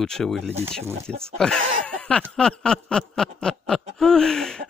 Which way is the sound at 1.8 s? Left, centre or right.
Centre.